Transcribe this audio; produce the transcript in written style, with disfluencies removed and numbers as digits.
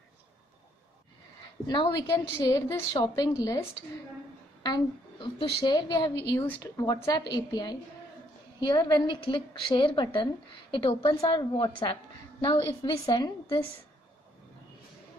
Now we can share this shopping list, and to share we have used WhatsApp API. Here when we click share button, it opens our WhatsApp. Now if we send this